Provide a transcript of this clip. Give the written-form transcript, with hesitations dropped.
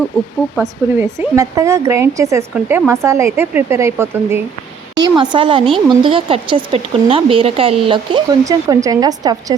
ఉప్పు, పసుపుని వేసి మెత్తగా గ్రైండ్ చేసేసుకుంటే మసాలా అయితే ప్రిపేర్ అయిపోతుంది. ఈ మసాలాని ముందుగా కట్ చేసి పెట్టుకున్న బీరకాయల్లోకి కొంచెం కొంచెంగా స్టఫ్.